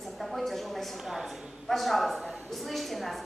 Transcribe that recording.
В такой тяжелой ситуации. Пожалуйста, услышьте нас.